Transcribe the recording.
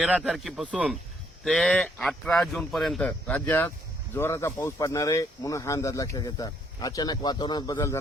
13 तारखेपासून ते 18 जून पर्यंत राज्यात जोराचा पाऊस पडणार आहे, म्हणून हा अंदाज लक्षात घ्यायचा. अचानक वातावरणात बदल झाला.